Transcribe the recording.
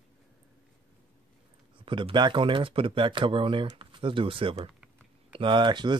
Put it back on there. Let's put a back cover on there. Let's do a silver. No, actually, let's